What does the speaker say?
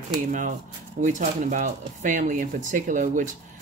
Came out when we're talking about a family in particular, which